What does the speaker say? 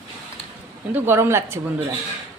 কিন্তু গরম লাগছে বন্ধুরা।